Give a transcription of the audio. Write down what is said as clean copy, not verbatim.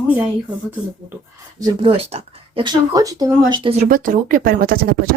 Я їх робити не буду. Зроблю ось так. Якщо ви хочете, ви можете зробити руки, перемотати на плече.